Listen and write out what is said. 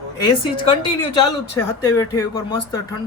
એસી જ કન્ટિન્યુ ચાલુ જ છે. હતે બેઠે ઉપર મસ્ત ઠંડુ.